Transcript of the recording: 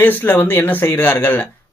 பேஸ்ல வந்து என்ன செய்கிறார்கள்?